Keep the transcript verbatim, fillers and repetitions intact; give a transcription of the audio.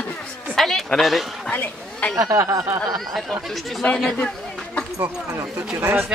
Allez. Allez, allez. Allez, allez. Attends, je te sors. Bon, alors toi tu restes.